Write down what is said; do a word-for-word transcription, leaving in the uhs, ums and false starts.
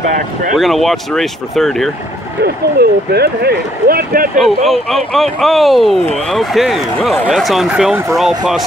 We're gonna watch the race for third here. Just a little bit. Hey, watch that. Oh, oh, oh, oh, oh! Okay, well, that's on film for all posterity.